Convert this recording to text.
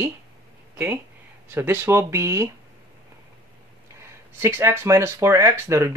Okay, so this will be 6x minus 4x, that would